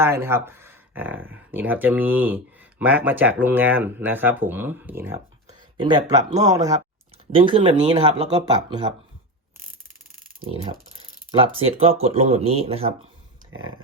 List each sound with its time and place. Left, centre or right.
0.0 s speech: centre
6.5 s speech: centre
11.3 s speech: centre
13.5 s a sound: right